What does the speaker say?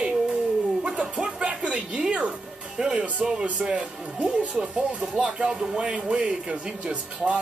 With the putback of the year. Ilyasova said, who's supposed to block out Dwyane Wade? Because he just climbed.